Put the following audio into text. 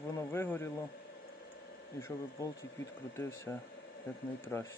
Воно вигоріло і щоб болтик відкрутився якнайкраще.